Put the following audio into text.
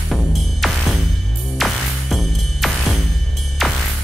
(no speech)